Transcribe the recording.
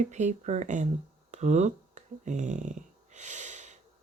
Paper and book. 예.